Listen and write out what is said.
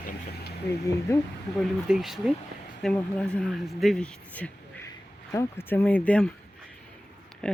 Відійду, бо люди йшли, не могла зараз. Дивіться. Так, оце ми йдемо.